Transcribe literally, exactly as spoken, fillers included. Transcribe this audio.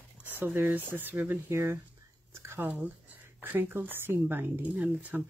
So there's this ribbon here. It's called Crinkled Seam Binding, and it's on